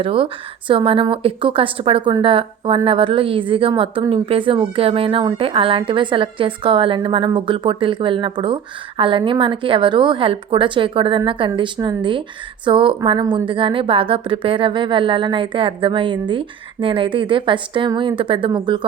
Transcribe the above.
So మనము ఎక్కువ కష్టపడకుండా 1 అవర్లో ఈజీగా మొత్తం నింపేసే ముగ్గు ఏమైనా ఉంటే అలాంటివే సెలెక్ట్ చేసుకోవాలండి మనం ముగ్గుల పోటీలకు వెళ్ళినప్పుడు. అలానే మనకి ఎవరు హెల్ప్ కూడా చేయకూడదన్న కండిషన్ ఉంది. సో మనం ముందుగానే బాగా ప్రిపేర్ అవ్వే వెళ్ళాలని అయితే అర్థమయ్యింది. నేనైతే ఇదే ఫస్ట్ టైం ఇంత పెద్ద ముగ్గులు.